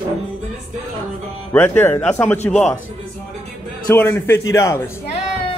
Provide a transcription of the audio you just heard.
Right there. That's how much you lost. $250. Yeah.